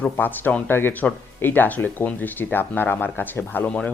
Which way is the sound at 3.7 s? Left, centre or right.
Centre.